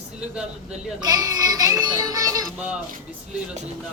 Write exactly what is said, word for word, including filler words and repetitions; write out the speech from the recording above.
ಬಿಸಿಲುಗಾಲದಲ್ಲಿ ಅದು ತುಂಬ ಬಿಸಿಲು ಇರೋದ್ರಿಂದ.